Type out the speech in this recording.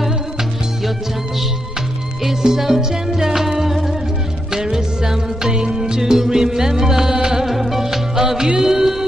Your touch is so tender. There is something to remember of you.